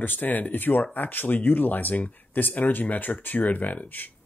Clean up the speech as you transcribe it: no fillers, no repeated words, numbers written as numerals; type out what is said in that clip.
Understand if you are actually utilizing this energy metric to your advantage.